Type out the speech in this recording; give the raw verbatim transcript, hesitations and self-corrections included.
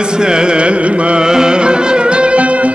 Selma.